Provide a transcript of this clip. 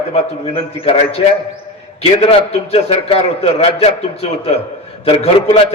माध्यमातून विनंती करायची आहे, केंद्रात तुमचं सरकार होतं, राज्यात तुमचं होतं, तर घरकुलाच्या.